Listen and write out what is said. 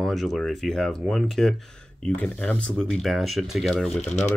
Modular. If you have one kit, you can absolutely bash it together with another.